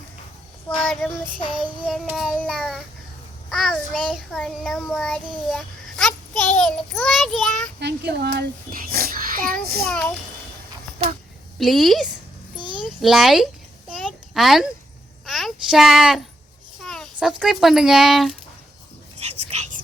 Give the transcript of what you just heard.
போரும் செய்ய நல்லவா அவை சொன்ன மோடியா அத்தை எனக்கு Wadia. Thank you all. Thank you. Please Please like like and and share. Share. Subscribe பண்ணுங்க.